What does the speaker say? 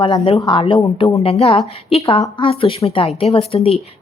వాళ్ళందరూ హాల్లో ఉంటూ ఉండగా ఇక ఆ సుష్మిత అయితే వస్తుంది.